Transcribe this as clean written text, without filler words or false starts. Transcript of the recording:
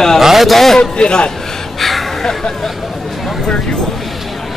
Arrête, arrête. Pirate.